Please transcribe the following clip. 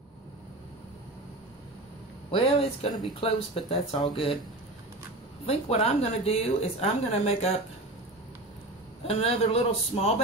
Well, it's going to be close, but that's all good. I think what I'm going to do is I'm going to make up another little small